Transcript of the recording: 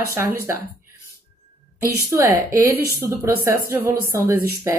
Charles Darwin. Isto é, ele estuda o processo de evolução das espécies.